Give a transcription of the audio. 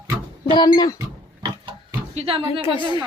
দাঁড়ান না। কি জানো?